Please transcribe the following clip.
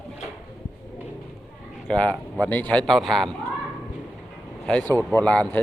ก็วันนี้ใช้เตาถ่าน ใช้สูตรโบราณใช้